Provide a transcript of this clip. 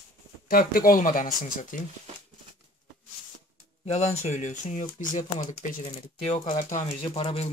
Taktık, olmadı anasını satayım. Yalan söylüyorsun. Yok biz yapamadık, beceremedik diye o kadar tamirci para.